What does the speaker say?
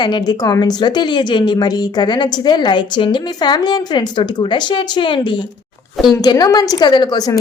అనేది కామెంట్స్లో తెలియజేయండి. మరియు ఈ కథ నచ్చితే లైక్ చేయండి, మీ family and friends తోటి కూడా షేర్ చేయండి. ఇంకెన్నో మంచి కథల కోసం.